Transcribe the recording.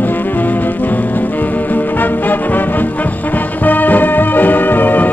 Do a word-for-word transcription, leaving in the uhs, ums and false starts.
(no speech)